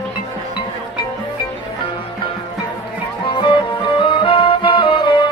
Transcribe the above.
(no speech)